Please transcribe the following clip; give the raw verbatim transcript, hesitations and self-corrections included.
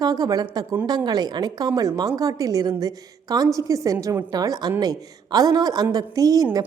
வளர்த்த குண்டங்களை அணைக்காமல் மாங்காட்டில் இருந்து காஞ்சிக்கு சென்று விட்டாள் அன்னை. அதனால் அந்த தீயின்.